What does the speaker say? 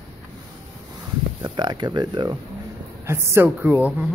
The back of it though. That's so cool.